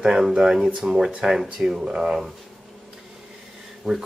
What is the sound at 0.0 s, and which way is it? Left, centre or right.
Speech, centre.